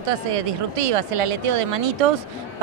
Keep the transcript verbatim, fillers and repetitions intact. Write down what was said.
Disruptivas, el aleteo de manitos.